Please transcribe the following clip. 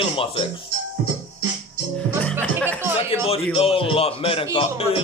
Ilmaiseksi. Koska mikä toi on? Säkin voisit olla meidän kanssa.